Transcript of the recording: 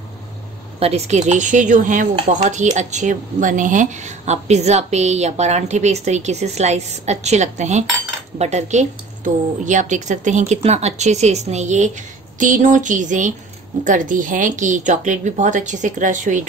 पर इसके रेशे जो हैं वो बहुत ही अच्छे बने हैं। आप पिज़्ज़ा पे या परांठे पे इस तरीके से स्लाइस अच्छे लगते हैं बटर के। तो ये आप देख सकते हैं कितना अच्छे से इसने ये तीनों चीज़ें कर दी हैं कि चॉकलेट भी बहुत अच्छे से क्रश हुई।